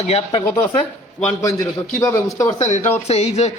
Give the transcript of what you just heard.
গ্যাপটা কত আছে? 1.0। তো কিভাবে বুঝতে পারছেন? এটা হচ্ছে এই যে।